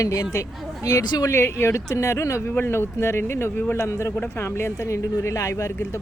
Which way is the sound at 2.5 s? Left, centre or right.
Left.